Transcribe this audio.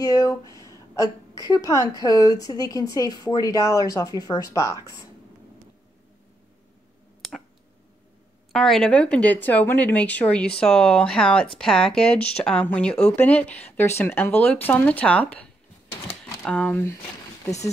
You a coupon code so they can save $40 off your first box. All right, I've opened it, so I wanted to make sure you saw how it's packaged. When you open it, there's some envelopes on the top. This is